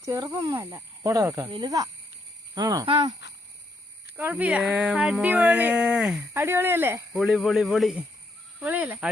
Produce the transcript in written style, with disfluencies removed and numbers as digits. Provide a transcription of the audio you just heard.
ചെറുതൊന്നുമല്ല. പോടാ. വലുതാ. ആണോ? ആ, കുഴപ്പമില്ല. അടിപൊളി, അടിപൊളിയല്ലേ? പൊളി പൊളി പൊളി. പൊളിയല്ലേ?